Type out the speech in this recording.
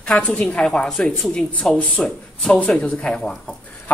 它促进开花，所以促进抽穗，抽穗就是开花。好。